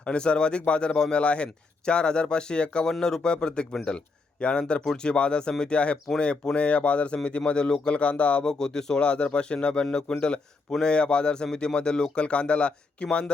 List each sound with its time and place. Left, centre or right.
0.0 s speech: left
8.4 s speech: centre